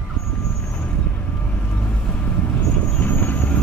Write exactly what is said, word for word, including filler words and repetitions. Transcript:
(no speech)